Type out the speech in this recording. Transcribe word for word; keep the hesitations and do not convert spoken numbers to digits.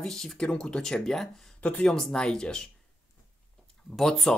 W kierunku do ciebie, to ty ją znajdziesz. Bo co?